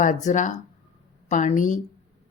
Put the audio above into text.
बाजरा, पाणी.